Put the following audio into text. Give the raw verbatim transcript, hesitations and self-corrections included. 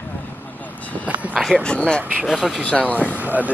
I hit my nuts. That's what you sound like. I did.